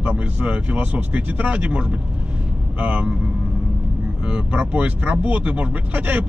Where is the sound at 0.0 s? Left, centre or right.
Right.